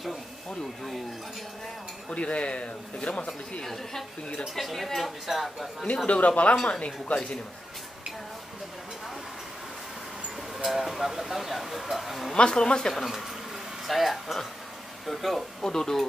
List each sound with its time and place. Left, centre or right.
2.1 s speech: left
3.6 s speech: centre
6.0 s speech: left
10.6 s speech: centre
12.4 s speech: left
12.9 s speech: centre
15.6 s speech: centre